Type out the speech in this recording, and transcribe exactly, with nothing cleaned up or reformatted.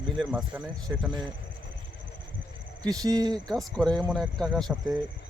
বিলের মাঝখানে, সেখানে কৃষি কাজ করে এমন এক কাকার সাথে।